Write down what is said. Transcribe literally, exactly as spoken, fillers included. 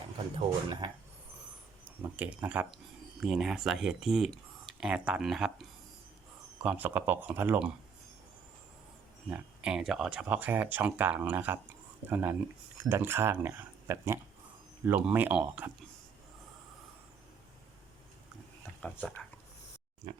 Control นะฮะ สังเกตนะครับ นี่นะฮะสาเหตุที่แอร์ตันนะครับ ความสกปรกของพัดลม นะแอร์จะออกเฉพาะแค่ช่องกลางนะครับ เท่านั้นด้านข้างเนี่ยแบบเนี้ย ลมไม่ออกครับ ทำความสะอาด นะ